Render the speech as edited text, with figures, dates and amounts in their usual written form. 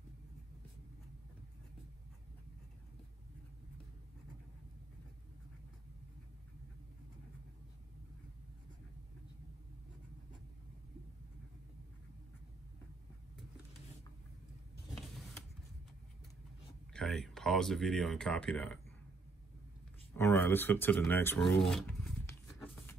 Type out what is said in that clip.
Okay, pause the video and copy that. All right, let's flip to the next rule.